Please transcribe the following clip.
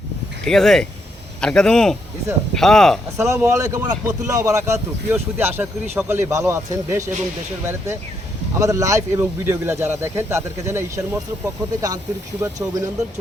ঠিক আছে, আরেকটা দেবো। হ্যাঁ। আসসালামু আলাইকুম রহমতুল্লাহ বারাকাতু। প্রিয় সুধী, আশা করি সকলেই ভালো আছেন। দেশ এবং দেশের বাইরেতে আমাদের লাইভ এবং ভিডিওগুলো যারা দেখেন তাদেরকে জানাই ঈশান মোটরসের পক্ষ থেকে আন্তরিক শুভেচ্ছা অভিনন্দন।